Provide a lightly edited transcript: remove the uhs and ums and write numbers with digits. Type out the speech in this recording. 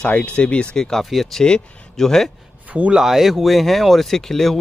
Side से भी इसके काफ़ी अच्छे जो है फूल आए हुए हैं और इसे खिले हुए।